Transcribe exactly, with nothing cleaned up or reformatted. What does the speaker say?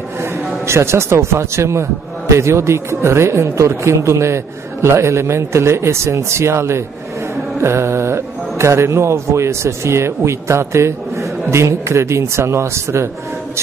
Și aceasta o facem periodic reîntorcându-ne la elementele esențiale uh, care nu au voie să fie uitate din credința noastră.